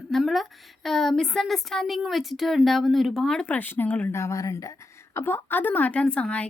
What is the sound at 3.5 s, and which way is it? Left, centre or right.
Speech, left.